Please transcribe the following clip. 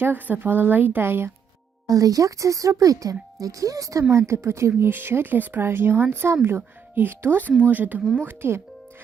Запалила ідея. Але як це зробити? Які інструменти потрібні ще для справжнього ансамблю? І хто зможе допомогти?